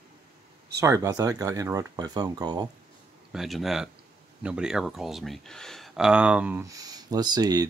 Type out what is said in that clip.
Sorry about that. Got interrupted by phone call. Imagine that. Nobody ever calls me. Let's see.